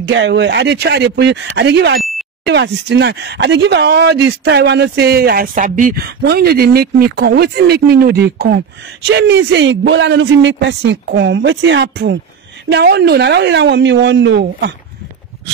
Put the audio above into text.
Guy well. I dey try dey put, I dey give her 69. I dey give her all the style wey I know say I sabi, but you no dey make me come. Wetin make me no dey come? Shey mean say Igbola no fit make person come? Wetin happen? Me, I wan know. Na that only that one me wan know. Ah.